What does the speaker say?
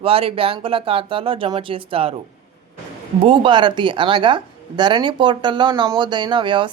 వారి బ్యాంకుల ఖాతాలో జమ చేస్తారు. భూభారతి అనగా ధరణి పోర్టల్లో నమోదైన వ్యవసాయ.